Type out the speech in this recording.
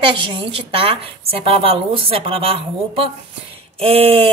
Detergente, tá? Serve pra lavar louça, serve pra lavar roupa.